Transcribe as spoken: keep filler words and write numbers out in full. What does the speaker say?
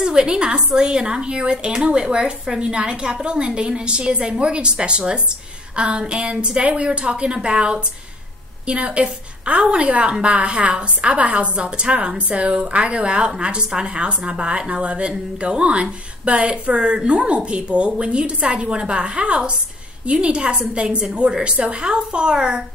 Is Whitney Nicely, and I'm here with Anna Whitworth from United Capital Lending, and she is a mortgage specialist. Um, and today we were talking about, you know, if I want to go out and buy a house, I buy houses all the time. So I go out and I just find a house and I buy it and I love it and go on. But for normal people, when you decide you want to buy a house, you need to have some things in order. So how far